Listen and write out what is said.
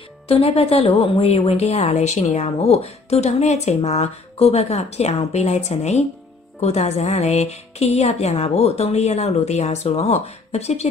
သူနဲ့ပတ်သက်လို့ငွေတွေဝင်ခဲ့ရတာလည်းရှိနေတာမို့သူတောင်းတဲ့အချိန်မှာကိုဘက်ကဖြစ်အောင်ပေးလိုက်ချင်တယ်။ကိုသာစံကလည်းခီးရပြန်လာဖို့3-4ရက်လောက်လိုသေးရဆိုတော့မဖြစ်ဖြစ်။